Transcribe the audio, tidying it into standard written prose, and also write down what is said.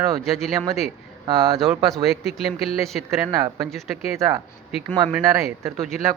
आहोत ज्या जिल्ह्यामध्ये जवळपास वैयक्तिक क्लेम केलेल्या शेतकऱ्यांना 25%चा पीक विमा मिळणार आहे, तर तो जिल्हा.